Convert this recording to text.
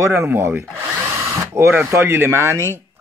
Ora lo muovi. Ora togli le mani.